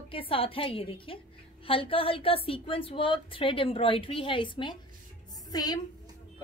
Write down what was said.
के साथ है। ये देखिए हल्का हल्का sequence work, thread embroidery है इसमें। सेम।